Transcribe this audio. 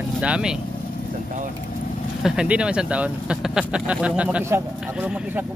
Ang dami. Isang taon. Hindi naman isang taon. Ako lang mag-isa. Ako lang mag-isa.